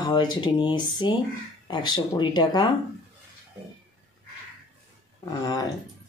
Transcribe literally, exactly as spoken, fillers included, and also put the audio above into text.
হাওয়াই চটি নিয়ে এসেছি একশো কুড়ি টাকা। আর।